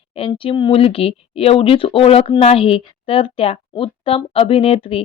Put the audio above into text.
यांची मुलगी एवढीच ओळख नाही, तर त्या उत्तम अभिनेत्री.